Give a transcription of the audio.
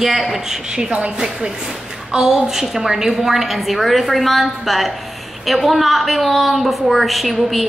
Yet, which she's only 6 weeks old. She can wear newborn and 0 to 3 months, but it will not be long before she will be